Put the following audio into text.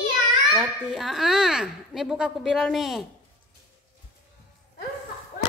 Roti. Ini buka aku Bilal nih.